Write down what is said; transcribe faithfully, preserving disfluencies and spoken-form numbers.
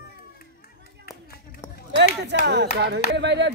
এই তো চার। বাইরে।